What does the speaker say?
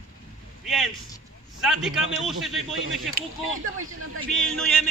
Więc zatykamy uszy, jeżeli boimy się huku, pilnujemy.